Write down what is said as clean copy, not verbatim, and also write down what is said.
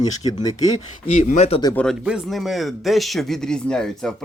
Шкідники і методи боротьби з ними дещо відрізняються.